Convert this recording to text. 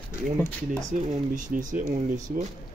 12lisi, 15lisi, 10lisi bor.